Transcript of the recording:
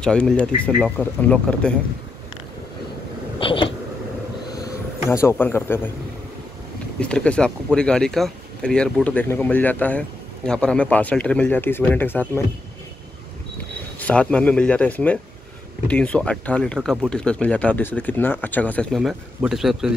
चाबी मिल जाती है, इससे लॉक कर अनलॉक करते हैं, यहाँ से ओपन करते हैं भाई। इस तरीके से आपको पूरी गाड़ी का रियर बूट देखने को मिल जाता है। यहाँ पर हमें पार्सल ट्रे मिल जाती है इस वेरिएंट के साथ में। साथ में हमें मिल जाता है इसमें 318 लीटर का बूट स्पेस मिल जाता है। आप देख सकते हैं कितना अच्छा खासा इसमें हमें बूट स्पेस मिल।